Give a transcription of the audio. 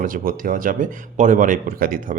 কলেজে ভর্তি হওয়া যাবে, পরের বার এই পরীক্ষা দিতে হবে।